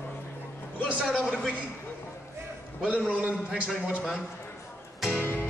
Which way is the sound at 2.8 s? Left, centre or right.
Right.